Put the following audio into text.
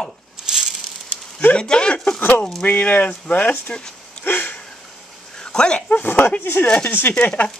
You get that? Oh, mean ass bastard. Quit it. Punch that shit.